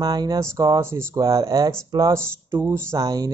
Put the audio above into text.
Minus cos square x plus 2 sine.